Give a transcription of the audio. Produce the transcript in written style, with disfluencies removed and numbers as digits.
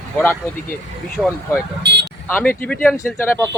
বরাক নদীকে ভীষণ ভয় করে। আমি টিভিটেন শিলচরের পক্ষ।